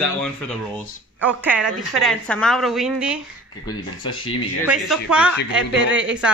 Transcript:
That one for the rolls. Ok, la differenza, Mauro, quindi? Che quindi per il sashimi. Questo qua è per, esatto.